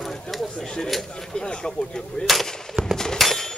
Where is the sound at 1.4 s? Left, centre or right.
Left.